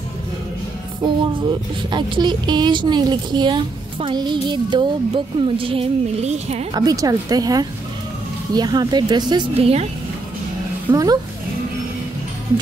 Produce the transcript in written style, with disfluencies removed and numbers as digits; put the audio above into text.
4 actually as नहीं लिखी है। फाइनली ये दो बुक मुझे मिली है। अभी चलते हैं, यहाँ पे ड्रेसेस भी हैं। मोनू।